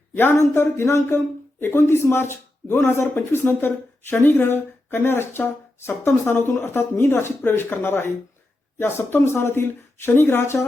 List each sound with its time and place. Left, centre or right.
0.1 s speech: left